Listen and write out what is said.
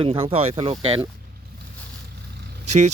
งทั้งซอยสโลแกน ชื่อ